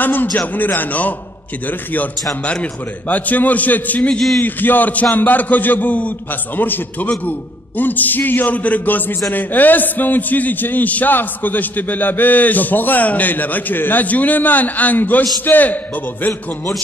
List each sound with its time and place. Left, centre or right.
0.0 s a man's voice: left